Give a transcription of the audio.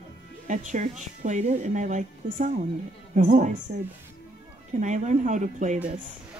At church played it, and I liked the sound. So I said, "Can I learn how to play this?"